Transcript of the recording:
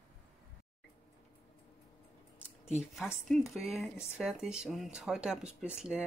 Die Fastenbrühe ist fertig und heute habe ich ein bisschen